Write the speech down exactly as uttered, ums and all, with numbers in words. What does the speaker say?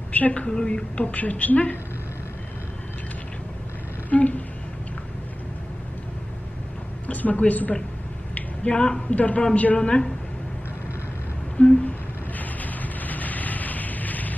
Przekrój poprzeczny. Mm. Smakuje super. Ja dorwałam zielone. Mm.